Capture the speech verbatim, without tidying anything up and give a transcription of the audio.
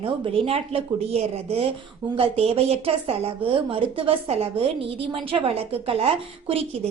வெளிநாட்டுல குடியேறது, உங்கள் தேவையற்ற செலவு, மருத்துவ செலவு, நீதிமன்ற வழக்குகளை குறிக்குது.